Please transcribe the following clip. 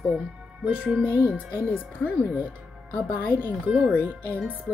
Which remains and is permanent, abide in glory and splendor.